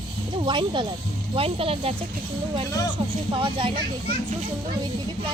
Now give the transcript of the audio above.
এটা wine colour, wine colour যাচ্ছে, খুব সুন্দর। ওয়াইন কালার সবসময় পাওয়া যায় না, দেখতে ভীষণ সুন্দর। With BP.